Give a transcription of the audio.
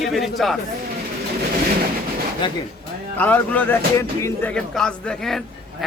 Delivery charge. দেখেন কালারগুলো দেখেন, প্রিন্ট দেখেন, কাজ দেখেন।